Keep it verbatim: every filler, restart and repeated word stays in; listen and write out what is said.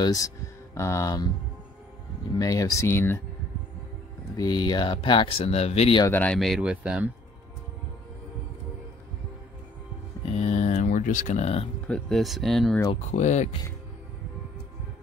Um, you may have seen the uh, packs in the video that I made with them. And we're just gonna put this in real quick.